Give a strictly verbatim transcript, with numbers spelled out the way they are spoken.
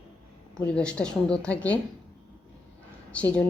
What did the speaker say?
পরিবেশটা সুন্দর থাকে, সেই জন্য।